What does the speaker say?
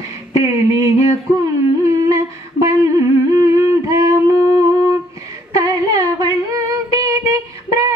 తెలియకున్న బంధము కలవంటిది.